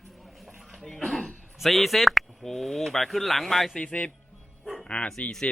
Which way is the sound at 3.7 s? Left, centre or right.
Left.